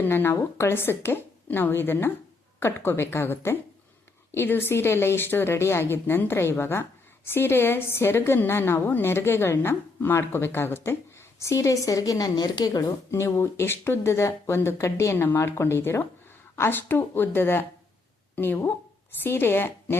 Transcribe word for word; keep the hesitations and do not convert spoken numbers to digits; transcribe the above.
ನಾವು ಕಳಸಕ್ಕೆ ನಾವು ಇದನ್ನು ಕಟ್ಕೋಬೇಕಾಗುತ್ತೆ. ಇದು ಸೀರೆ ಎಲ್ಲ ಇಷ್ಟು ರೆಡಿ ಆಗಿದ ನಂತರ ಇವಾಗ ಸೀರೆಯ ಸೆರಗನ್ನು ನಾವು ನೆರಿಗೆಗಳನ್ನ ಮಾಡ್ಕೋಬೇಕಾಗುತ್ತೆ. ಸೀರೆ ಸೆರಗಿನ ನೆರಿಗೆಗಳು ನೀವು ಎಷ್ಟುದ್ದದ ಒಂದು ಕಡ್ಡಿಯನ್ನು ಮಾಡ್ಕೊಂಡಿದ್ದೀರೋ ಅಷ್ಟು ಉದ್ದದ ನೀವು ಸೀರೆಯ.